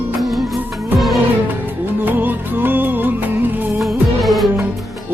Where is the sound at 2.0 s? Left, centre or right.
Right.